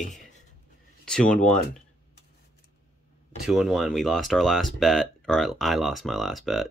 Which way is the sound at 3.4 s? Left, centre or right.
Centre.